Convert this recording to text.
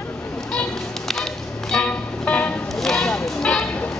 (no speech)